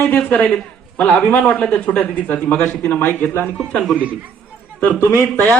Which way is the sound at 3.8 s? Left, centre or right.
Right.